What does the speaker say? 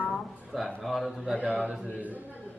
赞，然后就祝大家就是。